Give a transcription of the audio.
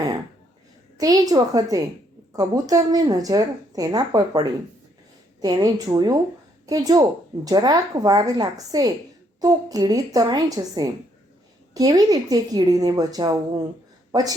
તે જ વખતે કબૂતરની નજર તેના પર પડી. તેણે જોયું કે જો જરાક વાર લાગશે તો કીડી તણાઈ જશે. કેવી રીતે કીડીને બચાવવું? પછી.